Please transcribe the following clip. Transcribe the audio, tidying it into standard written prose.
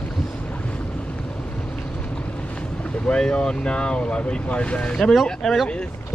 The way on now, like we fly down. There we go, there we go.